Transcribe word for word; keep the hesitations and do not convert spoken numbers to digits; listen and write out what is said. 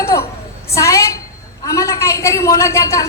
होतो, साहेब, आम्हाला काहीतरी मोलत द्या.